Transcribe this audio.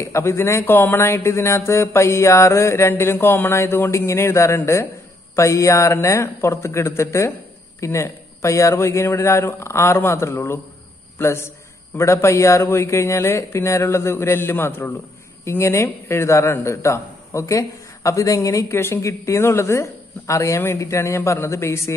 അപ്പൊ ഇതിനെ കോമൺ ആയിട്ട് ഇതിനകത്ത് പൈ ആർ രണ്ടിലും കോമൺ ആയതുകൊണ്ട് ഇങ്ങനെ എഴുതാറുണ്ട്. പൈ ആറിനെ പുറത്തേക്ക് എടുത്തിട്ട് പിന്നെ പൈ ആർ പോയി കഴിഞ്ഞാൽ ഇവിടെ ഒരു ആറ് മാത്രമല്ലേ ഉള്ളൂ, പ്ലസ് ഇവിടെ പൈ ആർ പോയി കഴിഞ്ഞാല് പിന്നെ ആരുള്ളത് ഒരു എല്ല് മാത്രമേ ഉള്ളൂ. ഇങ്ങനെയും എഴുതാറുണ്ട് കേട്ടോ. ഓക്കെ, അപ്പൊ ഇതെങ്ങനെ ഇക്വേഷൻ കിട്ടിയെന്നുള്ളത് അറിയാൻ വേണ്ടിയിട്ടാണ് ഞാൻ പറഞ്ഞത്. ബേസ്.